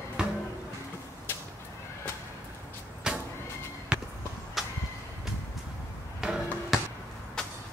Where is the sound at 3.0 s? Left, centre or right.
Centre.